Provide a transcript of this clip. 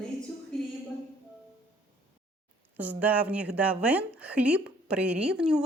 Хліба. З давніх давен хліб прирівнювали.